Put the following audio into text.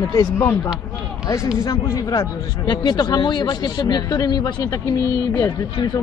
To jest bomba. A jeszcze gdzieś tam później w radiu żeśmy Jak mnie to hamuje właśnie przed niektórymi właśnie takimi, wiesz, brzydkimi.